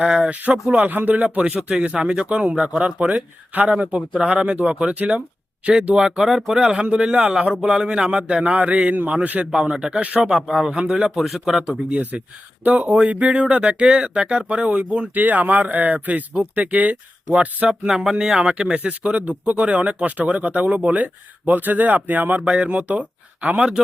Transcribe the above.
সবগুলো আলহামদুলিল্লাহ পরিশোধ হয়ে গেছে। আমি যখন উমরা করার পরে হারামে, পবিত্র হারামে দোয়া করেছিলাম, সেই দোয়া করার পরে আলহামদুলিল্লাহ আল্লাহ রাব্বুল আলামিন আমার দেনা, ঋণ, মানুষের পাওনা টাকা সব আলহামদুলিল্লাহ পরিশোধ করার তৌফিক দিয়েছে। তো ওই ভিডিওটা দেখার পরে ওই বোনটি আমার ফেসবুক থেকে হোয়াটসঅ্যাপ নাম্বার নিয়ে আমাকে মেসেজ করে দুঃখ করে অনেক কষ্ট করে কথাগুলো বলছে যে আপনি আমার ভাইয়ের মতো, আমার।